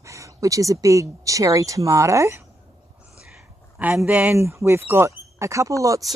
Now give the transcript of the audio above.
which is a big cherry tomato. And then we've got a couple lots